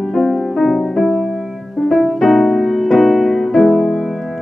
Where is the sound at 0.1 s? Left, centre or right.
Centre.